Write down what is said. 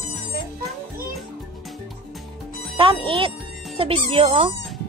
Come eat. Sa video, oh.